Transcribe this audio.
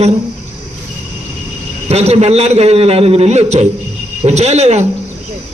ప్రతి మండలానికి 500 600 ఇల్లు వచ్చాయి. వచ్చాయా లేదా?